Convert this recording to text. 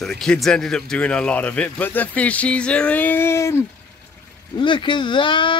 So the kids ended up doing a lot of it, but the fishies are in! Look at that!